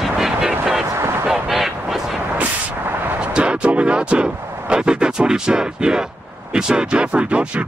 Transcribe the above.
Dad told me not to. I think that's what he said, yeah. He said, Jeffrey, don't you